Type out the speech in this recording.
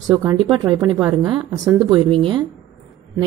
So கண்டிப்பாக try பண்ணி பாருங்கள், அசந்து போயிடுவீங்க.